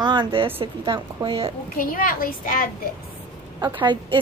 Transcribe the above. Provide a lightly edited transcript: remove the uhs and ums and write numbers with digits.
On this if you don't quit. Well, can you at least add this? Okay.